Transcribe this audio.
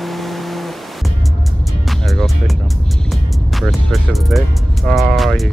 There we go, fish on. First fish of the day. Oh, you